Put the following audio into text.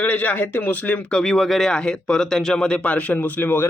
सगळे जे आहेत ते मुस्लिम कवी वगैरे आहेत. परत त्यांच्यामध्ये पार्शियन मुस्लिम वगैरे.